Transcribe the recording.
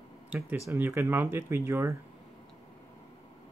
Like this, and you can mount it with your